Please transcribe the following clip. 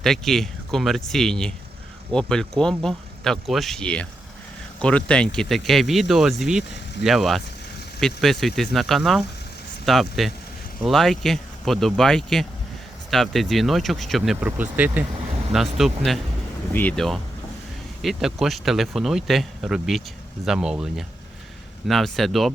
Такі комерційні Opel Combo також є. Коротеньке таке відео, звіт для вас. Підписуйтесь на канал, ставте лайки, вподобайки, ставте дзвіночок, щоб не пропустити наступне відео. І також телефонуйте, робіть замовлення. На все добре.